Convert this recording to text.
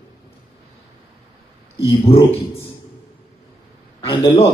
He broke it. And the Lord